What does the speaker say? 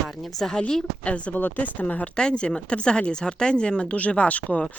Гарні. Взагалі, з волотистими гортензіями, та взагалі з гортензіями дуже важко.